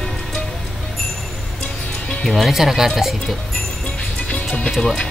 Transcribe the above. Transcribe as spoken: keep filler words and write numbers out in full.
Gimana cara ke atas itu? Coba-coba.